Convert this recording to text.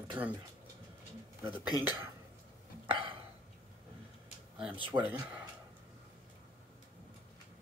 Turned another pink. I am sweating.